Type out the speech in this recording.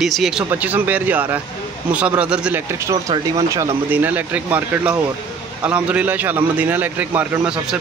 DC 125 ampere जा रहा है। Musa brothers electric store 31 Shah Alam Madina electric market Lahore. अल्हम्दुलिल्लाह Shah Alam Medina electric market में सबसे।